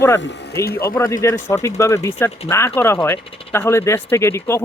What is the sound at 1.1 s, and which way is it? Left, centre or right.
Speech, left.